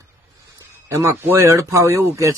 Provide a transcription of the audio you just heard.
એમાં કોઈ હડફાવ એવું કે.